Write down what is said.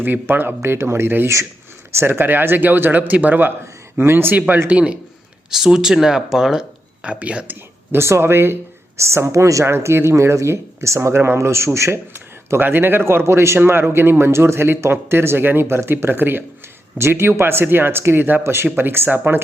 એવી પણ અપડેટ મળી રહી છે. સરકારે આ જગ્યાઓ ઝડપથી ભરવા મ્યુનિસિપાલિટીને સૂચના પણ આપી હતી. દોસ્તો, હવે સંપૂર્ણ જાણકારી મેળવીએ કે સમગ્ર મામલો શું છે. તો ગાંધીનગર કોર્પોરેશનમાં આરોગ્યની મંજૂર થયેલી 73 જગ્યાની ભરતી પ્રક્રિયા જીટીયુ પાસેથી આંચકી લીધા પછી પરીક્ષા પણ.